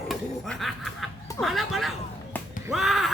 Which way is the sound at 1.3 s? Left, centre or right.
Centre.